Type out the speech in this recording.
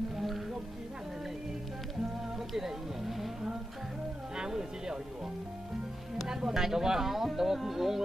งบ4,000นั่นเลย มันสิได้อีหยัง หามือสิเลี้ยวอยู่ แต่ว่าคุณงง